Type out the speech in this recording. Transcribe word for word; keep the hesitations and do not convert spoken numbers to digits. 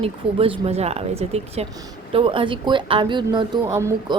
ખૂબ જ મજા આવે છે, ઠીક છે. તો હજી કોઈ આવ્યું જ નહોતું અમુક.